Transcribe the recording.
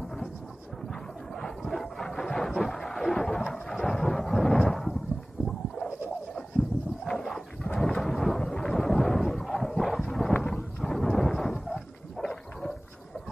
(no speech)